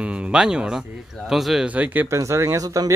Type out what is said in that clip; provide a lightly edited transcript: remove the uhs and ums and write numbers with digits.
baño, ¿verdad? Sí, claro. Entonces hay que pensar en eso también.